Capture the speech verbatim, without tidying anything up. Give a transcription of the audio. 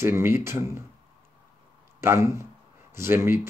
Semiten, dann Semit.